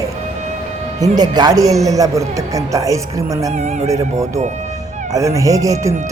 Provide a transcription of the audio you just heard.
ಹಿಂದೆ ಗಾಡಿಯಲ್ಲೆಲ್ಲ ಬರತಕ್ಕಂಥ ಐಸ್ ಕ್ರೀಮನ್ನು ನೀವು ನೋಡಿರಬಹುದು. ಅದನ್ನು ಹೇಗೆ.